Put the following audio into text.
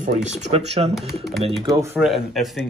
Free subscription, and then you go for it, and everything.